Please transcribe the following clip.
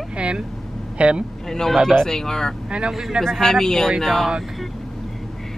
Him. Him. I know we keep saying her. I know we've never had a boy dog.